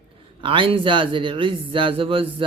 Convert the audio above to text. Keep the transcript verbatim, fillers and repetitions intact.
আইন জা জের ইজ, জা জবর।